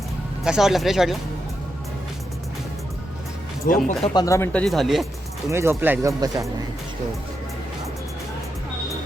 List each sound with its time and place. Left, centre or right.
0.4 s speech: centre
3.7 s speech: left
4.1 s speech: centre
5.5 s speech: centre